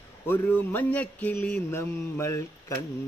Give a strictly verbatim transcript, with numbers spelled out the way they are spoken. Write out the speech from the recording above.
ഒരു മഞ്ഞക്കിളി നമ്മൾ കണ്ടു.